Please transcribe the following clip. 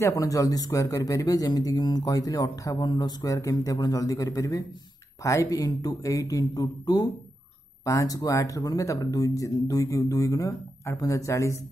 ଆପଣ ଜଲ୍ଦି ସ୍କୋୟାର କରିପାରିବେ। ଯେମିତିକି ମୁଁ କହିଥିଲି, 58ର ସ୍କୋୟାର କେମିତି ଆପଣ ଜଲ୍ଦି କରିପାରିବେ। 5 into 8 into 2। 5କୁ 8ରେ ଗୁଣିବେ, ତାପରେ 2 2 2 ଗୁଣିବେ, 8 ପଞ୍ଚା 40।